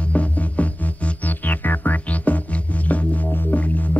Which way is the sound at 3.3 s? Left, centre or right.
Left.